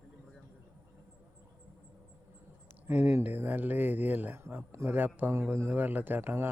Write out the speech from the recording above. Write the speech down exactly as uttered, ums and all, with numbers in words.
ഇങ്ങനെയുണ്ട്, നല്ല ഏരിയ അല്ലേ? ഒരു അപ്പൻകുന്ന് വെള്ളച്ചാട്ടം.